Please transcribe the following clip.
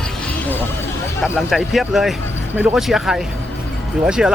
โอ้กำลังใจเพียบเลย ไม่รู้เขาเชียร์ใคร หรือว่าเชียร์